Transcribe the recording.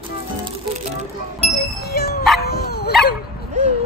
귀여워.